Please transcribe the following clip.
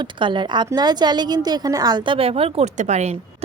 Colour. আপনারা চাইলে কিন্তু এখানে আলতা ব্যবহার করতে পারেন।